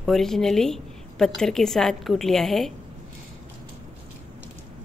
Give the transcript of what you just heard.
Originally पत्थर के साथ कूट लिया है।